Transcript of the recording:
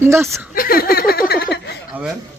Gaso. A ver.